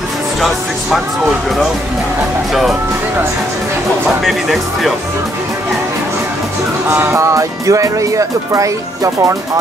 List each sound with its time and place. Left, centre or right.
4.2 s speech: centre
7.0 s speech: right